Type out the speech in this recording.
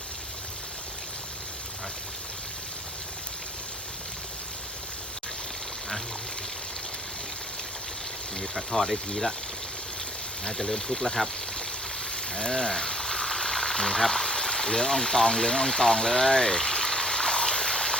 อ่ะ นี่ปลาทอดได้ทีละ น่าจะเริ่มสุกแล้วครับ เออ นี่ครับ เหลืองอ่องตอง เหลืองอ่องตองเลย